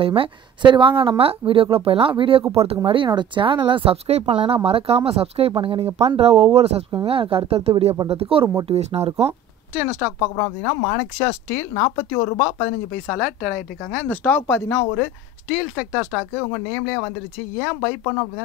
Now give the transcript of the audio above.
சரி வாங்க நம்ம வீடியோக்குள்ளே போயிடலாம். வீடியோக்கு போகிறதுக்கு முன்னாடி என்னோட சேனலை சப்ஸ்கிரைப் பண்ணலைன்னா மறக்காமல் சப்ஸ்கிரைப் பண்ணுங்கள். நீங்கள் பண்ணுற ஒவ்வொரு சப்ஸ்கிரைபுமே எனக்கு அடுத்தடுத்து வீடியோ பண்ணுறதுக்கு ஒரு மோட்டிவேஷனாக இருக்கும். நெக்ஸ்ட் என்ன ஸ்டாக் பார்க்க போகிறோம் அப்படின்னா மானெக்ஷா ஸ்டீல் 41 ரூபா 15 பைசாவில் ட்ரேட் ஆகிட்டு இருக்காங்க. இந்த ஸ்டாக் பார்த்தீங்கன்னா ஒரு steel sector stock. உங்கள் நேம்லேயே வந்துருச்சு. ஏன் பை பண்ணோம் அப்படின்னா